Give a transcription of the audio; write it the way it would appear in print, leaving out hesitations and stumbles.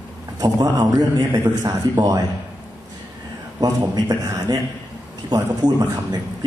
ผมก็เอาเรื่องนี้ไปปรึกษาพี่บอย ว่าผมมีปัญหาเนี่ยพี่บอยก็พูดมาคำหนึ่ง